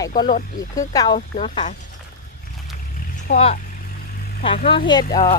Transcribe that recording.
ก็รถอีกคือเก่าเนาะค่ะ เพราะ ถ้าเฮาเฮ็ด